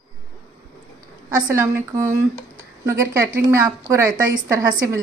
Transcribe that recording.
अस्सलाम वालेकुम। नुगैर कैटरिंग में आपको रायता इस तरह से मिल।